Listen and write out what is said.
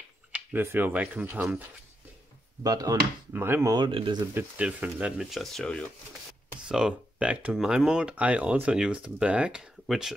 with your vacuum pump. But on my mold it is a bit different. Let me just show you. So back to my mold, I also used a bag, which